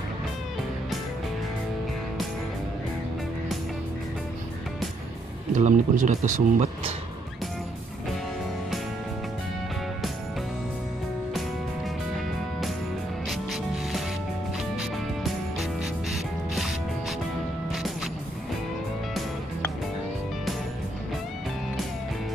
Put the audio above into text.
Dalam ni pun sudah tersumbat.